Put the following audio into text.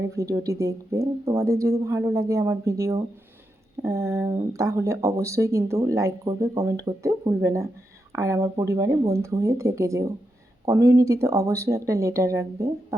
ভিডিওটি দেখবে। তোমাদের যদি ভালো লাগে আমার ভিডিও, তাহলে অবশ্যই কিন্তু লাইক করবে, কমেন্ট করতে ভুলবে না। আর আমার পরিবারে বন্ধু হয়ে থেকে যেও। কমিউনিটিতে অবশ্যই একটা লেটার রাখবে।